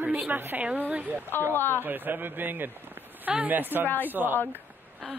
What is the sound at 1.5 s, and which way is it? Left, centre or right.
Speech, left.